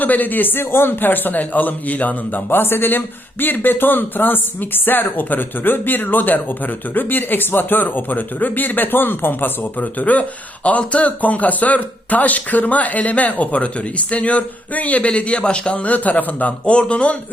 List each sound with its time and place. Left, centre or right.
0.0 s speech: left
2.5 s speech: left
9.8 s speech: left
16.5 s speech: left